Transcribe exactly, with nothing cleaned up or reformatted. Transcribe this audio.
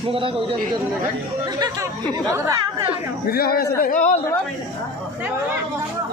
মোক এটা কৰি দিয়া ভিডিঅ' ধুনীয়াকৈ। ভিডিঅ' হৈ আছে দেই। অ, হ'ল তোমাৰ।